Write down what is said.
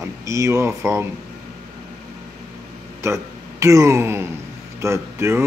I'm evil from the Doom. The Doom.